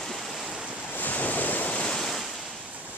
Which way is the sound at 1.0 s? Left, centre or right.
Left.